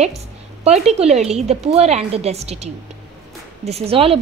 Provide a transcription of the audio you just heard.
Particularly the poor and the destitute. This is all about.